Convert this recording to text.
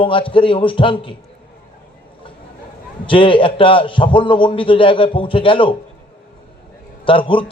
এবং আজকের এই অনুষ্ঠানকে যে একটা সাফল্যমণ্ডিত জায়গায় পৌঁছে গেল, তার গুরুত্ব।